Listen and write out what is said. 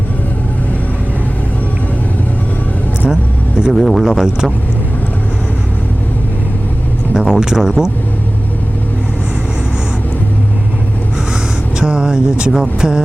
네? 이게 왜 올라가 있죠? 내가 올 줄 알고? 자, 이제 집 앞에.